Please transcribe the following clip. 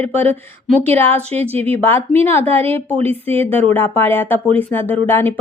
પર મૂકી રહ્યા છે જેવી બાતમીના આધારે પોલીસે દરોડા પાડ્યા હતા. પોલીસના દરોડાને